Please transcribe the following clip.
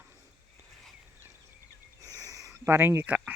பரங்கிக்காய்.